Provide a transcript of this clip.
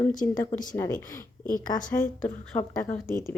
চিন্তা করিস না রে, এই কাঁসাই তোর সব টাকা দিয়ে দিবে।